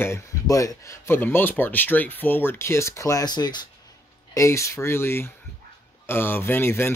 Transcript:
But for the most part, the straightforward Kiss classics, Ace Frehley, Vinnie.